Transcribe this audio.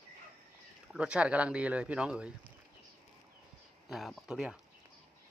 รสชาติกำลังดีเลยพี่น้องเอ๋ย นะครับทุเรียน